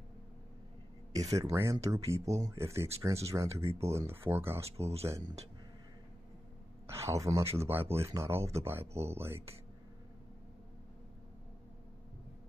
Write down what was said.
If it ran through people, if the experiences ran through people in the four Gospels and however much of the Bible, if not all of the Bible, like,